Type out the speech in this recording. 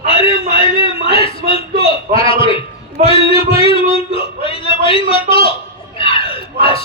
अरे मायले मायस म्हणतो. बराबर आहे. बैलले बैल म्हणतो. बहीणले बहीण म्हणतो.